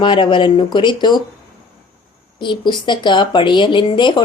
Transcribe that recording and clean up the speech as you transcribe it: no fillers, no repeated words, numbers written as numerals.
ರವರನ್ನು ಕುರಿತು ಈ ಪುಸ್ತಕ ಪಡೆಯಲೆಂದೇ.